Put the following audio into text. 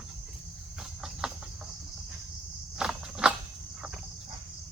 (no speech)